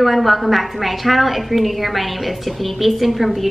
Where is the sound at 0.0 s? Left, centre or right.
Centre.